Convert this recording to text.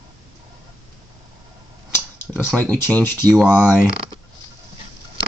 There's a slightly changed UI.